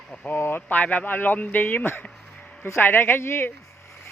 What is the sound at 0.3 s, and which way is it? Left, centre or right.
Speech, left.